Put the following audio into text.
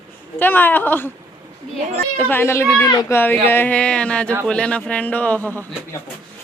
કેમ આયા હો? તો ફાઇનલી દીદી લોકો આવી ગયા હે અને આજે પોલિયાના ફ્રેન્ડો. ઓહો.